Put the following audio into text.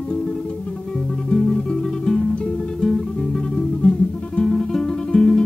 (no speech)